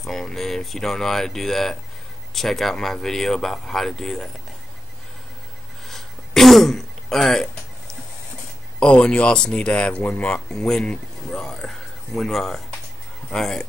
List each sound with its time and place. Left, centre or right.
0.0 s speech: centre
5.9 s throat clearing: centre
8.7 s speech: centre